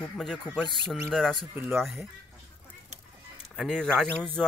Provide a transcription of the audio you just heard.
खूप म्हणजे खूपच सुंदर असं पिल्लू आहे. आणि राजहंस जो